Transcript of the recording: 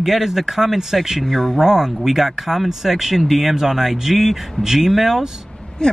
Get is the comment section. You're wrong. We got comment section, DMs on IG, Gmails. Yeah,